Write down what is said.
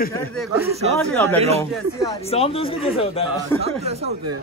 कहाँ से आप लग रहा हूँ? सांप तो उसके जैसा होता है। सांप तो ऐसा होता है।